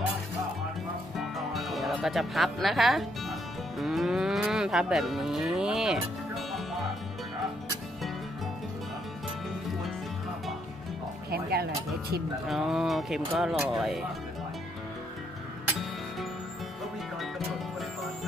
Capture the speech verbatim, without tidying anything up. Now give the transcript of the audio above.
เดี๋ยวเราก็จะพับนะคะ อืมพับแบบนี้ เค็มก็อร่อยเดี๋ยวชิม อ๋อเค็มก็อร่อย